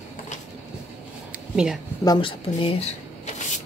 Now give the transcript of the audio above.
Mirad, vamos a poner.